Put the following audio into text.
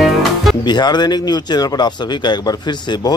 बिहार दैनिक news channel पर आप सभी का एक बार फिर से बहुत।